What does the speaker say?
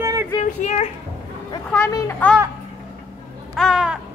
We're gonna do here, we're climbing up.